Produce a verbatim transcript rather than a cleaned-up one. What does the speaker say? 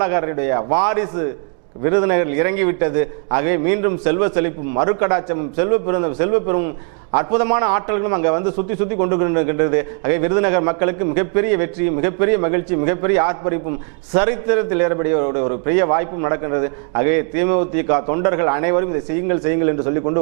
அழகருடைய வாரிசு விருதுநகரில் இறங்கிவிட்டது. ஆகவே மீண்டும் செல்வ செழிப்பும் மறுக்கடாச்சமும் செல்வ பெருந்த செல்வ பெரும் அற்புதமான ஆற்றல்களும் அங்கே வந்து சுற்றி சுற்றி கொண்டு இருக்கின்றது. ஆகவே விருதுநகர் மக்களுக்கு மிகப்பெரிய வெற்றி, மிகப்பெரிய மகிழ்ச்சி, மிகப்பெரிய ஆர்ப்பரிப்பும் சரித்திரத்தில் ஏற்படிய ஒரு ஒரு பெரிய வாய்ப்பும் நடக்கின்றது. ஆகவே தேமுதிக தொண்டர்கள் அனைவரும் இதை செய்யுங்கள் செய்யுங்கள் என்று சொல்லிக்கொண்டு.